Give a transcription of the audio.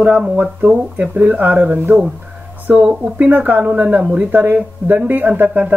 30 April 6ರಂದು. So ಉಪ್ಪಿನ ಕಾನೂನನ್ನು ಮುರಿತಾರೆ. ದಂಡಿ ಅಂತಕ್ಕಂಥ.